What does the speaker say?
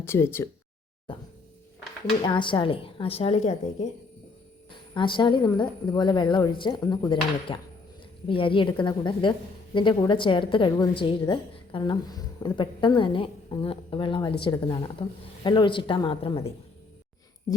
വെച്ചു. ഇനി ആശാളിക്കകത്തേക്ക് ആശാളി നമ്മൾ ഇതുപോലെ വെള്ളം ഒഴിച്ച് ഒന്ന് കുതിരാൻ വെക്കാം. അപ്പോൾ ഈ അരി എടുക്കുന്ന കൂടെ ഇതിന്റെ കൂടെ ചേർത്ത് കഴുകുകയൊന്നും ചെയ്യരുത്, കാരണം ഇത് പെട്ടെന്ന് തന്നെ അങ്ങ് വെള്ളം വലിച്ചെടുക്കുന്നതാണ്. അപ്പം വെള്ളം ഒഴിച്ചിട്ടാൽ മാത്രം മതി.